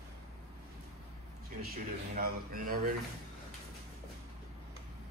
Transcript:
He's gonna shoot it when you're not ready.